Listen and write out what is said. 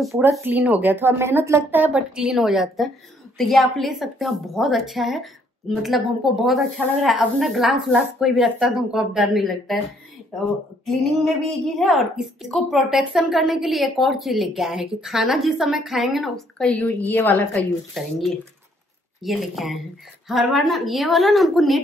पूरा क्लीन हो गया। थोड़ा मेहनत लगता है बट क्लीन हो जाता है। तो ये आप ले सकते हो, बहुत अच्छा है, मतलब हमको बहुत अच्छा लग रहा है। अब ना ग्लास व्लास कोई भी रखता है तो हमको अब डर नहीं लगता है। क्लीनिंग में भी इजी है। और इसको प्रोटेक्शन करने के लिए एक और चीज लेके आए हैं कि खाना जिस समय खाएंगे ना उसका ये वाला का यूज करेंगे। ये लेके आए हैं हर बार ना, ये वाला ना हमको नेट।